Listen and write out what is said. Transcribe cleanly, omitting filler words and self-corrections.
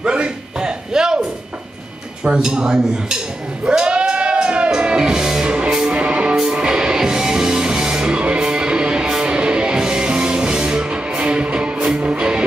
Ready? Yeah. Yo! Transylvania.